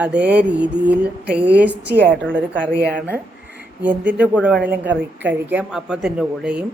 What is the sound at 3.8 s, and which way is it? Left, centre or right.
A woman's voice, centre.